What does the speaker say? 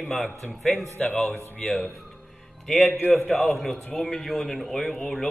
D-Mark zum Fenster rauswirft, der dürfte auch noch 2 Millionen Euro.